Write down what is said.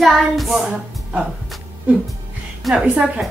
Dance. What? Oh. No, it's okay.